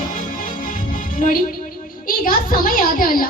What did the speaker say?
ನೋಡಿ, ಈಗ ಸಮಯ ಅದೇ ಅಲ್ಲ.